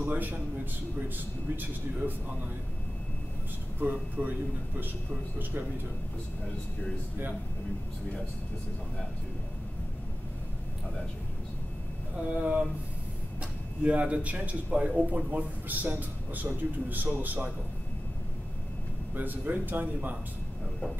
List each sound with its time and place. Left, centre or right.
0.0 s a man's voice: right
3.8 s a man's voice: right
4.2 s a man's voice: right
12.3 s a man's voice: right
19.1 s a man's voice: right